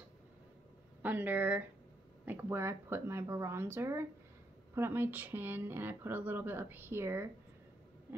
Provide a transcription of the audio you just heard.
Under like where I put my bronzer, put up my chin, and I put a little bit up here.